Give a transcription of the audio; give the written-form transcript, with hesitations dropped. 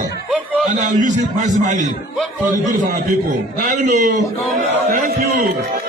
And I'll use it maximally for the good of our people. Daalụ. Thank you.